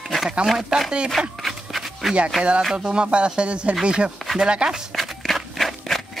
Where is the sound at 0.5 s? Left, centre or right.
Centre.